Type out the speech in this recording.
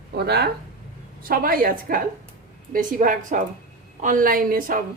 ওরা সবাই আজকাল বেশিরভাগ সব অনলাইনে সব।